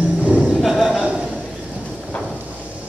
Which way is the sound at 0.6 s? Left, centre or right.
Centre.